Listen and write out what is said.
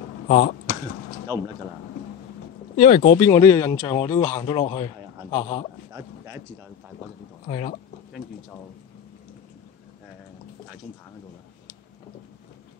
啊，走唔甩㗎啦。因為嗰邊我都有印象，我都行到落去。係啊，行第一節就大果就呢度，跟住就大中棒嗰度啦。